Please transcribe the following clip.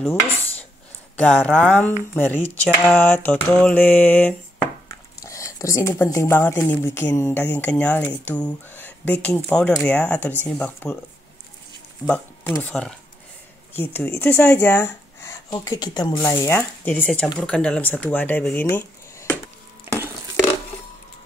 Halus, garam, merica, totole. Terus ini penting banget ini bikin daging kenyal, yaitu baking powder ya, atau di sini bakpulver gitu. Itu saja. Oke, kita mulai ya. Jadi saya campurkan dalam satu wadah begini.